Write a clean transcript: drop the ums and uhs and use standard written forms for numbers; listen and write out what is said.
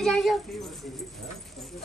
যাই হোক।